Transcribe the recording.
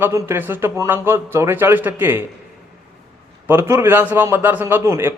63.44%, परतूर विधानसभा मतदारसंघातून.